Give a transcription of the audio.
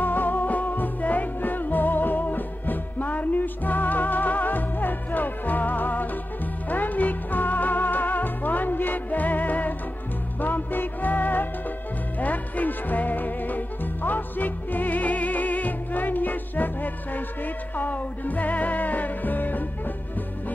Altijd beloofd, maar nu staat het wel vast. En ik ga van je weg, want ik heb echt geen spijt. Als ik tegen je zeg, het zijn steeds gouden bergen.